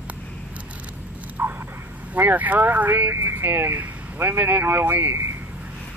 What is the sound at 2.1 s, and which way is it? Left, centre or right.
Speech, right.